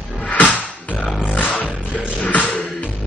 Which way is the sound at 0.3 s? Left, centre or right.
Left.